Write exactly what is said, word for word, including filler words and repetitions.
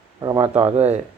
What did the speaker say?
แล้วก็มาต่อด้วย